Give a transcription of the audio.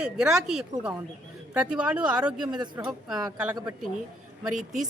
గిరాకీ ఎక్కువగా ఉంది. ప్రతి వాళ్ళు ఆరోగ్యం మీద స్పృహ కలగబట్టి మరి.